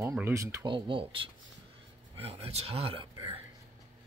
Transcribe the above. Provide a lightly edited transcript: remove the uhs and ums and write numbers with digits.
We're losing 12 volts. Wow, that's hot up there.